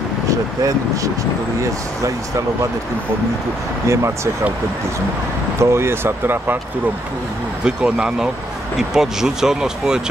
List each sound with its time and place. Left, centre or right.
0.3 s speech: right
3.8 s speech: right
5.6 s speech: right
7.6 s speech: centre